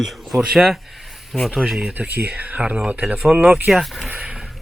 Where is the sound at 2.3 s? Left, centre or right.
Right.